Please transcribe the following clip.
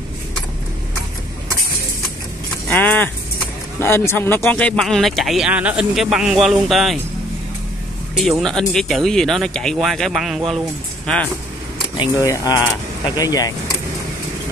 À, nó in xong nó có cái băng nó chạy, nó in cái băng qua luôn thôi. Ví dụ nó in cái chữ gì đó nó chạy qua cái băng qua luôn ha. Này người ta cái vậy.